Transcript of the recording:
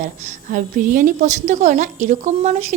আর বিরিয়ানি পছন্দ করে না এরকম মানুষ।